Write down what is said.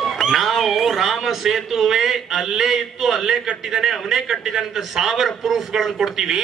ನಾವು ರಾಮ ಸೇತುವೆ ಅಲ್ಲೇ ಇತ್ತು, ಅಲ್ಲೇ ಕಟ್ಟಿದಾನೆ, ಅವನೇ ಕಟ್ಟಿದಾನೆ ಅಂತ 1000 ಪ್ರೂಫ್ಗಳನ್ನು ಕೊಡ್ತೀವಿ.